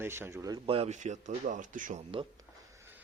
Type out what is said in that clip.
Eşanjörleri bayağı bir fiyatları da arttı şu anda.